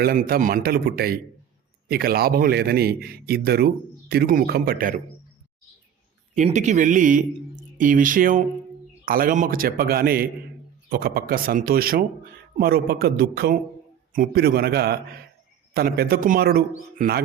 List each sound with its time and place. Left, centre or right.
0.0 s a man's voice: right
6.3 s a man's voice: right